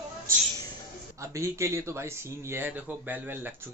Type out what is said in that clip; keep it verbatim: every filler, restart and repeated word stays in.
अभी के लिए तो भाई सीन ये है, देखो बेल वेल लग चुकी।